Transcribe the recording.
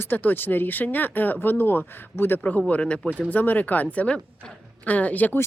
Остаточне рішення, воно буде проговорене потім з американцями. Якусь